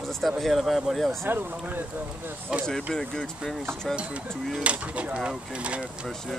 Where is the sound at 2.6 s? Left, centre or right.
Centre.